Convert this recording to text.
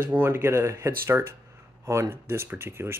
We wanted to get a head start on this particular.